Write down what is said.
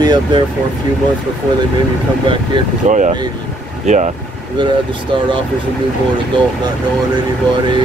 Me up there for a few months before they made me come back here because I'm Canadian. Yeah. And then I had to start off as a newborn adult, not knowing anybody.